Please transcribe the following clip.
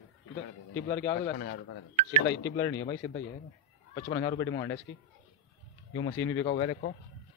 तो टिपलर क्या है? सीधा ही टिपलर नहीं है भाई, सीधा ही है। 55,000 रुपये डिमांड है इसकी। ये मशीन भी बिका हुआ है देखो।